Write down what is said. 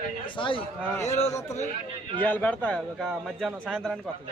సాయి ఏ రోజు వస్తుంది? ఇవాళ పెడతా, ఒక మధ్యాహ్నం సాయంత్రానికి వస్తుంది.